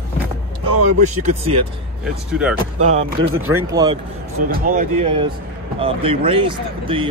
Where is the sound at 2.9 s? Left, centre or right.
Centre.